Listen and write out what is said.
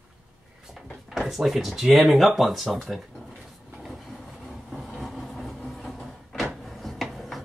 It's like it's jamming up on something.